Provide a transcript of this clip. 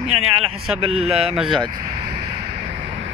يعني على حسب المزاج.